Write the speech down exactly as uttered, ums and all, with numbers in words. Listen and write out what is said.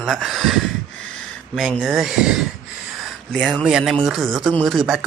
ละ แม่งเอ้ย เรียนเรียนในมือถือ ซึ่งมือถือแบต